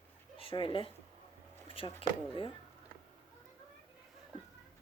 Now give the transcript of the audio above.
Şöyle uçak gibi oluyor.